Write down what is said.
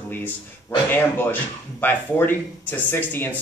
Police were ambushed by 40 to 60